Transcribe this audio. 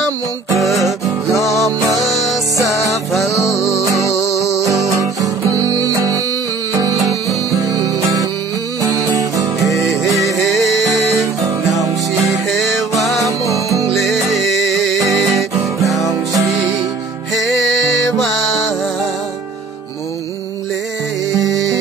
Mung ke lama safal. Naungshi hewa mung le, naungshi hewa mung le.